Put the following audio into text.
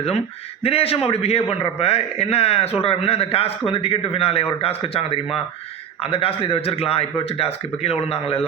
தினேஷும் அப்படி பிஹேவ் பண்ணுறப்ப என்ன சொல்கிறார் அப்படின்னா, அந்த டாஸ்க் வந்து டிக்கெட் ஃபினாலே ஒரு டாஸ்க் வச்சாங்க தெரியுமா, அந்த டாஸ்க்கில் இதை வச்சிருக்கலாம், இப்போ வச்ச டாஸ்க் இப்போ கீழே விழுந்தாங்களே.